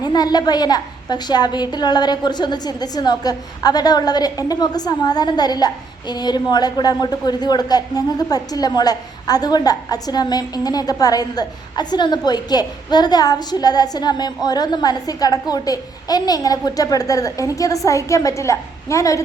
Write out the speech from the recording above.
നീ നല്ല പയ്യനാ, പക്ഷെ ആ വീട്ടിലുള്ളവരെ കുറിച്ചൊന്ന് ചിന്തിച്ച് നോക്ക്. അവിടെ ഉള്ളവർ എന്റെ മോക്ക് സമാധാനം തരില്ല. ഇനിയൊരു മോളെ കൂടെ അങ്ങോട്ട് കുരുതി കൊടുക്കാൻ ഞങ്ങൾക്ക് പറ്റില്ല മോളെ. അതുകൊണ്ടാണ് അച്ഛനും അമ്മയും ഇങ്ങനെയൊക്കെ പറയുന്നത്. അച്ഛനൊന്ന് പൊയ്ക്കേ, വെറുതെ ആവശ്യമില്ലാതെ അച്ഛനും അമ്മയും ഓരോന്നും മനസ്സിൽ കണക്ക് കൂട്ടി എന്നെ ഇങ്ങനെ കുറ്റപ്പെടുത്തരുത്. എനിക്കത് സഹിക്കാൻ പറ്റില്ല. ഞാനൊരു